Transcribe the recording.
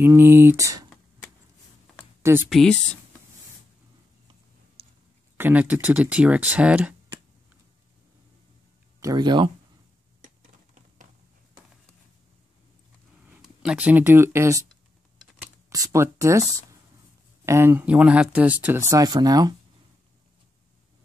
You need this piece connected to the T-Rex head. There we go. Next thing to do is split this, and you want to have this to the side for now.